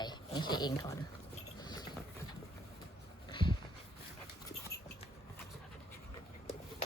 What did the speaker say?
ไม่ใช่เองถอน